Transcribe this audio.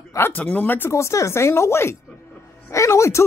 I took New Mexico State. Ain't no way. Ain't no way.